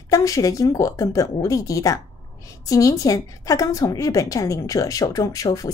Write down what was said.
当时的英国根本无力抵挡。几年前，他刚从日本占领者手中收复。